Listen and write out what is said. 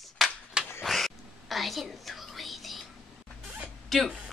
I didn't throw anything. Dude.